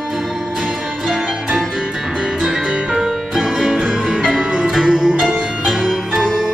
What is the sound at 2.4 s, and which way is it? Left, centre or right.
Music, centre.